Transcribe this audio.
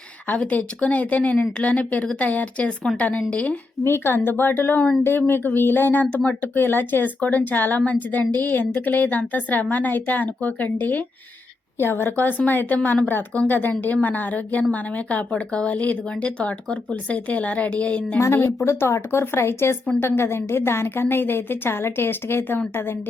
అవి తెచ్చుకుని అయితే నేను ఇంట్లోనే పెరుగు తయారు చేసుకుంటానండి. మీకు అందుబాటులో ఉండి మీకు వీలైనంత మట్టుకు ఇలా చేసుకోవడం చాలా మంచిదండి. ఎందుకులే ఇదంతా శ్రమ అని అయితే అనుకోకండి. ఎవరి కోసం అయితే మనం బ్రతకం కదండి, మన ఆరోగ్యాన్ని మనమే కాపాడుకోవాలి. ఇదిగోండి తోటకూర పులుసు అయితే ఇలా రెడీ అయింది. మనం ఇప్పుడు తోటకూర ఫ్రై చేసుకుంటాం కదండి, దానికన్నా ఇదైతే చాలా టేస్ట్గా అయితే ఉంటుందండి.